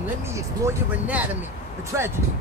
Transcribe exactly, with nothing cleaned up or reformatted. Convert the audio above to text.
Let me explore your anatomy. A tragedy.